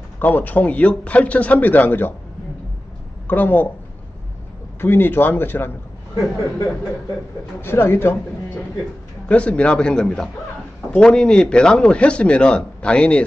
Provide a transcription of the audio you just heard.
그러면 총 2억 8,300이 들어간 거죠. 그러면 부인이 좋아합니까? 싫어합니까? 싫어하겠죠? 그래서 미납을 한 겁니다. 본인이 배당금을 했으면은 당연히.